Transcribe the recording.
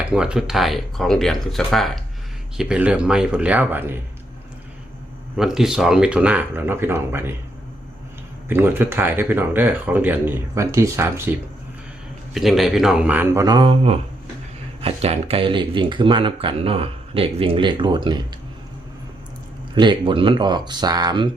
งวดสุดท้ายของเดือนพฤษภา สิไปเริ่มใหม่พุ้นแล้วบัดนี้ วันที่ 2 มิถุนาแล้วเนาะพี่น้อง บัดนี้ เป็นงวดสุดท้ายเด้อพี่น้องเด้อ ของเดือนนี้ วันที่ 30 เป็นจั่งใดพี่น้อง หมานบ่น้อ อาจารย์ไก่เลขวิ่งคือมานำกันเนาะ เลขวิ่งเลขรูดนี่ เลขบนมันออก